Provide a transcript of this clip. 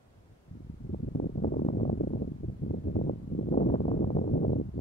(no speech)